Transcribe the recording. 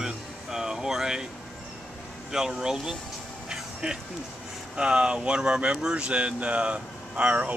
With Jorge Dellarose, one of our members and our